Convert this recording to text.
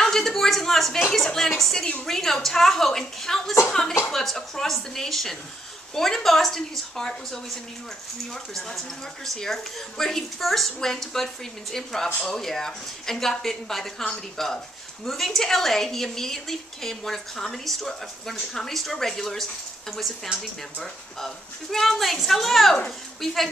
Pounded the boards in Las Vegas, Atlantic City, Reno, Tahoe, and countless comedy clubs across the nation. Born in Boston, his heart was always in New York. New Yorkers, lots of New Yorkers here, where he first went to Budd Friedman's Improv, oh yeah, and got bitten by the comedy bug. Moving to LA, he immediately became one of the Comedy Store regulars and was a founding member of the Groundlings. Hello! We've had